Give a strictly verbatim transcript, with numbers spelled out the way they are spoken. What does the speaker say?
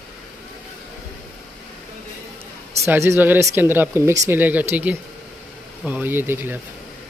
Sizes वगैरह इसके अंदर आपको मिक्स मिलेगा, ठीक है। और ये देख लें आप।